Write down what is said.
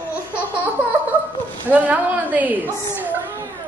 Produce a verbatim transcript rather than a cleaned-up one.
I got another one of these.